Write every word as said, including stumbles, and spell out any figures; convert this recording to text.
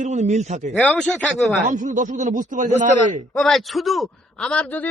এর মধ্যে মিল থাকে। হ্যাঁ, অবশ্যই থাকবে ভাই। দাম শুনে দর্শক যেন বুঝতে পারে যে না রে। বুঝতে পার- ও ভাই, শুধু আমার যদি।